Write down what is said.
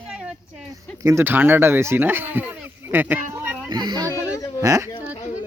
কিন্তু ঠান্ডাটা বেশি না? হ্যাঁ।